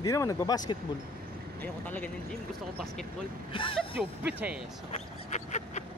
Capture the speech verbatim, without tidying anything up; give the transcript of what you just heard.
Hindi naman nagbabasketball. Ayoko talaga ng gym. Gusto ko basketball. Shut your bitches!